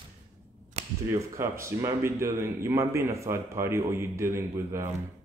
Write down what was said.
Three of Cups. You might be in a third party, or you're dealing with